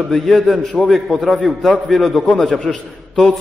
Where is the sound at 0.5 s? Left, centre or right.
Left.